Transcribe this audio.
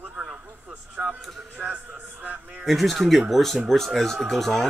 Injuries can get worse and worse as it goes on.